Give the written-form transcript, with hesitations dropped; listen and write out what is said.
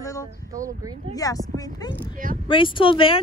Little, The little green thing? Yes, green thing. Yeah. Race till there.